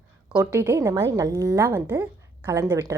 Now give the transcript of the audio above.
கொட்டிட்டு இந்த மாதிரி நல்லா வந்து கலந்து விட்டுறலாம்.